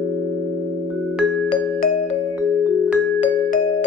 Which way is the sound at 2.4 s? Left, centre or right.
Centre.